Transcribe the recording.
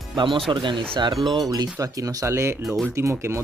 Vamos a organizarlo. Listo, aquí nos sale lo último que hemos